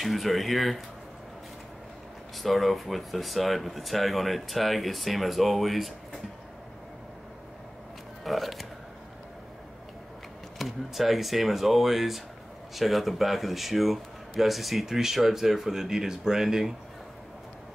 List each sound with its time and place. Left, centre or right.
0.0 s speech: centre
2.3 s speech: centre
8.2 s speech: centre
10.6 s speech: centre